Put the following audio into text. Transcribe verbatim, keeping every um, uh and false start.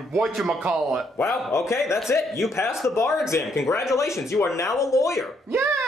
Whatchamacallit. Wow, okay, that's it. You passed the bar exam. Congratulations, you are now a lawyer. Yeah!